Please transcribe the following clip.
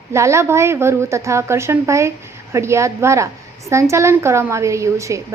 લાલાભાઈ વરુ તથા કરશનભાઈ હડિયા દ્વારા સંચાલન કરવામાં આવી રહ્યું છે.